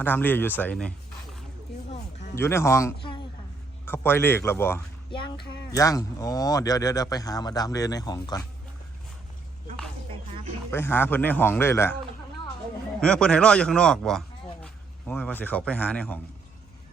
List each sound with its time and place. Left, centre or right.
0.0 s speech: centre
10.1 s dog: centre
10.7 s speech: centre
13.0 s speech: centre